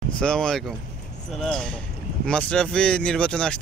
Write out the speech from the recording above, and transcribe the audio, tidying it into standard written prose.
আসসালামু আলাইকুম। মাশরাফি নির্বাচন।